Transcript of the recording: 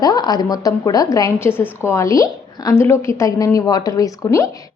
అది మొత్తం కూడా గ్రైండ్ చేసేసుకోవాలి. అందులోకి తగినన్ని వాటర్ వేసుకుని.